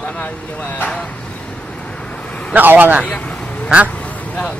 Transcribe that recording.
Nó ồ hơn à? Hả?